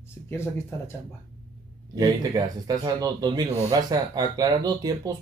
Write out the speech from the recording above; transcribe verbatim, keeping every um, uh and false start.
Si quieres, aquí está la chamba. Y ahí te quedas. Estás hablando dos mil uno. Raza, aclarando tiempos.